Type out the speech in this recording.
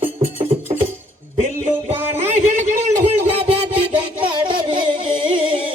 Bill ಬಾಣ ಹಿಡ್ಕೊಂಡು ಹುಳ್ಗ ಬ್ಯಾಟಿಗಂತ ಅಡವಿಗೆ.